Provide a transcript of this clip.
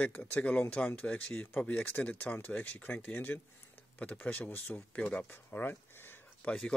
Take a long time to actually, probably extended time to actually crank the engine, but the pressure will still build up. All right, but if you got